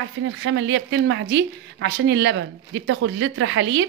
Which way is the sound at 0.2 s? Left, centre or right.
Right.